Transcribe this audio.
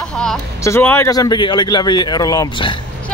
Se sun aikaisempikin oli kyllä 5 euro lompsa.